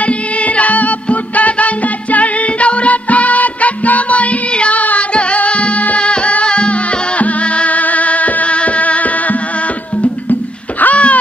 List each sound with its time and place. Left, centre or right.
0.6 s music: left
10.8 s wail: left